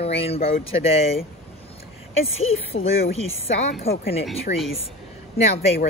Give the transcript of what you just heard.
Rainbow today. As he flew, he saw coconut trees. Now they were